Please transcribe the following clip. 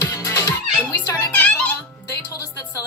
When we started Carvana, they told us that selling